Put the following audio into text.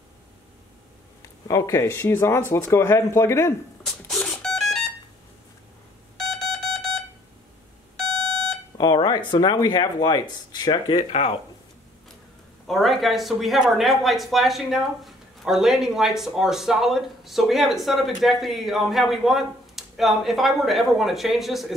Okay, she's on, so let's go ahead and plug it in. All right, so now we have lights. Check it out. All right, guys, so we have our nav lights flashing now. Our landing lights are solid, so we have it set up exactly how we want. If I were to ever want to change this,